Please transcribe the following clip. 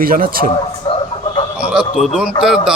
জানাচ্ছেন? আমরা তদন্তের।